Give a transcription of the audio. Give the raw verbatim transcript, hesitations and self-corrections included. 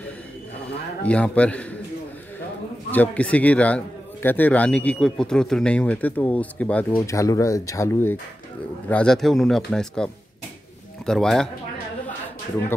यहाँ पर जब किसी की रा, कहते हैं रानी की कोई पुत्र उत्र नहीं हुए थे, तो उसके बाद वो झालू झालू एक राजा थे, उन्होंने अपना इसका करवाया, फिर उनका।